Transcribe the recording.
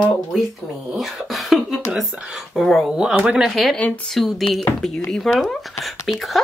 With me. Let's roll. We're gonna head into the beauty room because